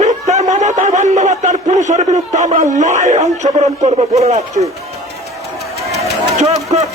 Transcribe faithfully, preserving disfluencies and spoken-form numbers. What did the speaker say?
বিরুদ্ধে, মমতা বন্দ্যোপাধ্যায়ের পুলিশের বিরুদ্ধে আমরা লড়াই অংশগ্রহণ করবো বলে রাখছি। যোগ্য।